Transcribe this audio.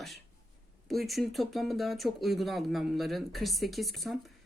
Bu üçünün toplamı da çok uygun aldım ben bunların. 48 tam.